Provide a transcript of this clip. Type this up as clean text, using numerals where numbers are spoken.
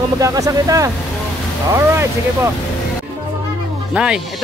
Magkakasakit ah. Alright, sige po. Nay, ito.